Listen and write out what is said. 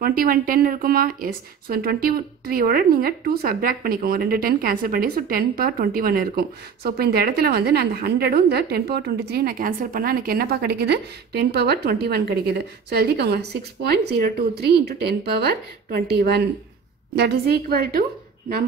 21 10 இருக்குமா? S. So 23ஓட நீங்கள் 2 subtract பண்ணிக்கோங்க. ரெண்டு 10 கேன்சல் பண்ணி, ஸோ 10 பவர் 21 இருக்கும். ஸோ இப்போ இந்த இடத்துல வந்து நான் அந்த 100உம் இந்த 10 பவர் 23 நான் கேன்சல் பண்ணால் எனக்கு என்னப்பா கிடைக்குது? 10 பவர் 21 கிடைக்குது. ஸோ எழுதிக்கோங்க, 6.023 into 10 power 21, that is equal to.